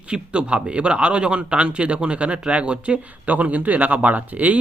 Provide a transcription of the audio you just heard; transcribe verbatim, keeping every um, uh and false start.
বিক্ষিপ্তভাবে। এবার আরও যখন টানছে, দেখুন এখানে ট্র্যাক হচ্ছে, তখন কিন্তু এলাকা বাড়াচ্ছে। এই।